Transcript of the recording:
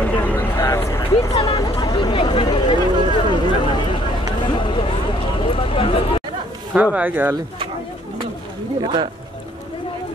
कहाँ आयो अलि यता।